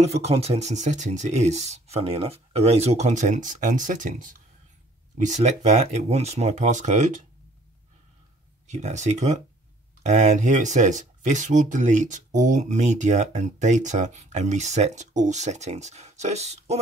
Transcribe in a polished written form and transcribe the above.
For contents and settings, it is, funnily enough, erase all contents and settings. We select that, it wants my passcode. Keep that a secret. And here it says, this will delete all media and data and reset all settings. So it's almost